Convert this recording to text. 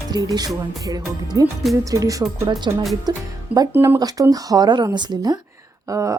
3D show ಅಂತ ಹೇಳಿ ಹೋಗಿದ್ವಿ. ಇದು 3D show ಕೂಡ ಚೆನ್ನಾಗಿತ್ತು, ಬಟ್ ನಮ್ಗೆ ಅಷ್ಟೊಂದು ಹಾರರ್ ಅನ್ನಿಸ್ಲಿಲ್ಲ.